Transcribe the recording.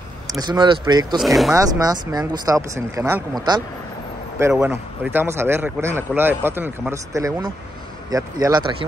Es uno de los proyectos que más me han gustado pues en el canal como tal. Pero bueno, ahorita vamos a ver, recuerden la cola de pato en el Camaro ZL1. Ya la trajimos.